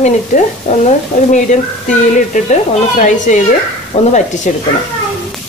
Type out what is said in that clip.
Minute ഒന്ന് ഒരു medium തീയിലിട്ടിട്ട് ഒന്ന് ഫ്രൈ ചെയ്ത് ഒന്ന് വറ്റിച്ചെടുക്കണം.